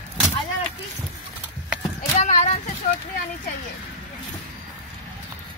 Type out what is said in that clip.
आजा लक्की, एकदम आराम से, चोट नहीं आनी चाहिए।